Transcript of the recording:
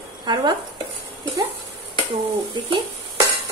हर वक्त, ठीक है। तो देखिए।